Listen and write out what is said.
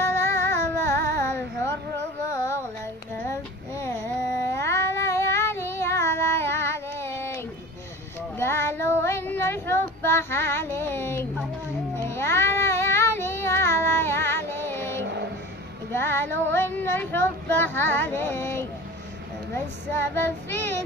كلام الحر مغلق. يا ليالي يا ليالي، قالوا إن الحب حالي. يا ليالي يا ليالي، قالوا إن الحب حالي، ما السبب في.